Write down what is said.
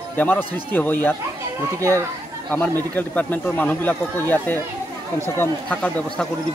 বেমাৰৰ সৃষ্টি হ'ব ইয়াত। গতিকে আমাৰ মেডিকেল ডিপাৰ্টমেণ্টৰ মানুহবিলাককো ইয়াতে কমচে কম থকাৰ ব্যৱস্থা কৰি দিব।